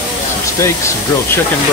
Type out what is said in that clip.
Some steaks, some grilled chicken.